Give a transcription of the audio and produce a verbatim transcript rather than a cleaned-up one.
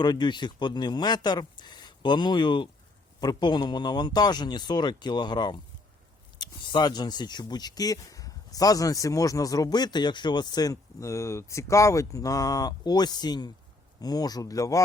Родючих под ним метр. Планую при повному навантаженні сорок кілограмів. Саджанці, чубучки. Саджанці можна зробити, якщо вас це е, цікавить, на осінь можу для вас.